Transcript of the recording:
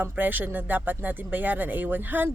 Ang presyo na dapat natin bayaran ay 100.